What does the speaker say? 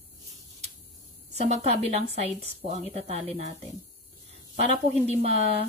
Sa magkabilang sides po ang itatali natin. Para po hindi